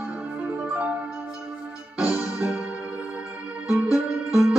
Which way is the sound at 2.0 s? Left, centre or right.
Centre.